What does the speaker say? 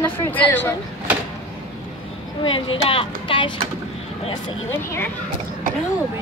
The fruit section. We're gonna do that, guys. I'm gonna sit you in here. No.